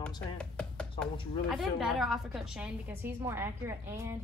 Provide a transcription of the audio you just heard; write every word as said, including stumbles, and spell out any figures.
What I'm saying? So I want you really. I did better like off of Coach Shane because he's more accurate and.